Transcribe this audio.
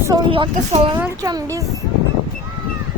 Salıncakta sallanırken biz.